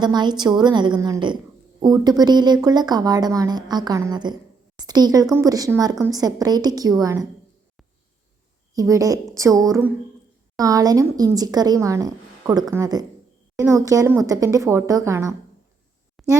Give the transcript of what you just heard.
മായി ചോറ് നൽകുന്നുണ്ട്. ഊട്ടുപുരയിലേക്കുള്ള കവാടമാണ് ആ കാണുന്നത്. സ്ത്രീകൾക്കും പുരുഷന്മാർക്കും സെപ്പറേറ്റ് ക്യൂ ആണ്. ഇവിടെ ചോറും കാളനും ഇഞ്ചിക്കറിയുമാണ് കൊടുക്കുന്നത്. നോക്കിയാലും മുത്തപ്പന്റെ ഫോട്ടോ കാണാം. ഞാൻ.